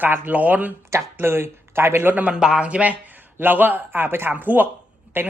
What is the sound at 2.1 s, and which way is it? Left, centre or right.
Speech, right.